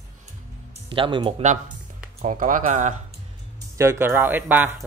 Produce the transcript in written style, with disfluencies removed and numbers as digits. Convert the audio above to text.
Giá 11 năm. Còn các bác chơi Crown S3.